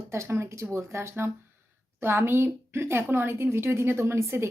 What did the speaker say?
করতে আসলাম, মানে কিছু বলতে আসলাম। তো আমি এখন অনেকদিন ভিডিও দিনে তোমরা নিশ্চয়ই।